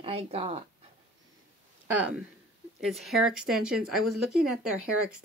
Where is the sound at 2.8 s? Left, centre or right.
Centre.